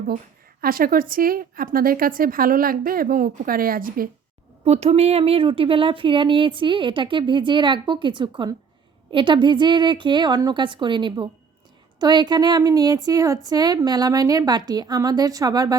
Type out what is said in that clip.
আশা করছি আপনাদের কাছে ভালো লাগবে এবং উপকারে আসবে। প্রথমেই আমি রুটি বেলার ফিরা নিয়েছি, এটাকে ভিজিয়ে রাখবো কিছুক্ষণ। এটা ভিজিয়ে রেখে অন্য কাজ করে নেব। তো এখানে আমি নিয়েছি হচ্ছে মেলামাইনের বাটি। আমাদের সবার।